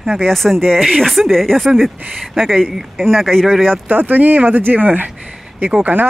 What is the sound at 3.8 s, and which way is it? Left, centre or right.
Speech, right.